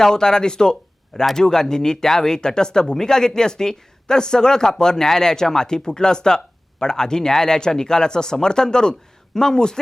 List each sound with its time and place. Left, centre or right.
0.0 s speech: left